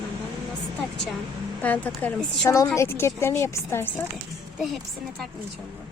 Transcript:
Ben bunu nasıl takacağım? Ben takarım. Sen Neyse, şu an onun takmayacağım. etiketlerini yap istersen. De hepsini takmayacağım.